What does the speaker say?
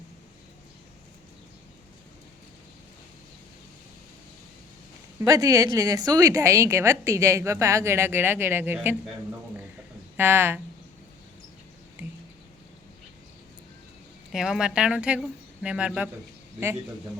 બધી એટલી સુવિધા એ કે વધતી જાય બાપા, આગળ આગળ આગળ આગળ કે. કાયમ નવું નવું થતું. હા, તે અમારે ટાણું થઈ ગયું ને મારા બાપ ડિજિટલ જમાનો.